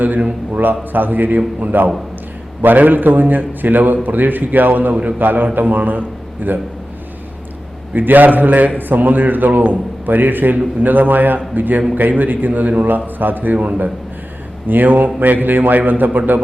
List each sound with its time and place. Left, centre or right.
0.0 s a man's voice: right
7.9 s a man's voice: right
14.7 s a man's voice: right